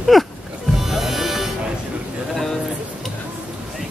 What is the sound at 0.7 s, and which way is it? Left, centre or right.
Music, centre.